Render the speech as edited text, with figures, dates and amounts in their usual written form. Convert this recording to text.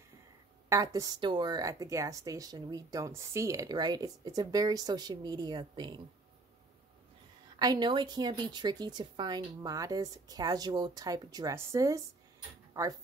At the store, at the gas station, we don't see it, right? It's a very social media thing. I know it can be tricky to find modest, casual type dresses. Our